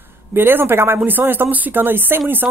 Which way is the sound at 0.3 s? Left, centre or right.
Right.